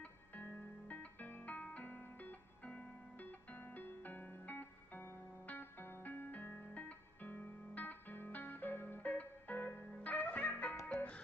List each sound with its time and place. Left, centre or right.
0.4 s music: left